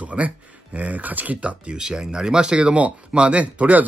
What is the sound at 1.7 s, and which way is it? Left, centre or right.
Speech, centre.